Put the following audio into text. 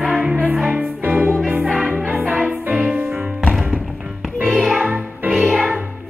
Anders als du bist anders als ich. Wir.